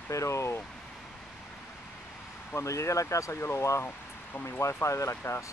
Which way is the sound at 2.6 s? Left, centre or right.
Left.